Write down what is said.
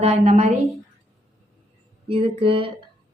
இந்த மாதிரி இதுக்கு.